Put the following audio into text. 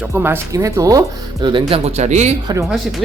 조금 아쉽긴 해도 그래도 냉장고 자리 활용하시고요.